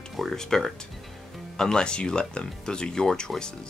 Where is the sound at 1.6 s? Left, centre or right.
Centre.